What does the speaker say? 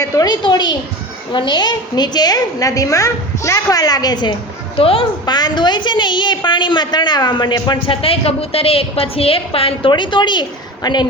તોડી તોડી અને નીચે નદીમાં નાખવા લાગે છે. તો પાંદ હોય છે ને, એ પાણીમાં તણાવા માંડે, પણ છતાંય કબૂતરે એક પછી એક પાન તોડી તોડી અને.